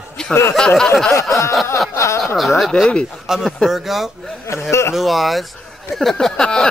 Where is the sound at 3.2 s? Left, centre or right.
Centre.